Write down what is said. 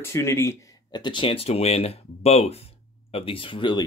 Opportunity at the chance to win both of these really,